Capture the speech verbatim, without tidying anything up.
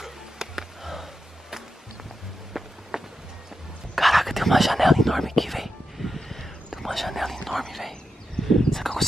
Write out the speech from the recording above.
Caraca, tem uma janela enorme aqui, velho. Tem uma janela enorme, velho. Será que eu consigo?